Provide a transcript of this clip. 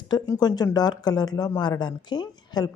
ఇంకొంచెం డార్క్ కలర్లో మారడానికి హెల్ప్.